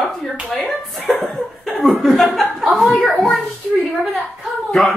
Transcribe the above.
Talk to your plants? Oh, your orange tree. Do you remember that? Come on. Got